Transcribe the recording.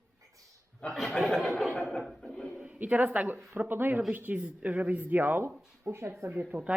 I teraz tak, proponuję, żebyś zdjął, usiadł sobie tutaj.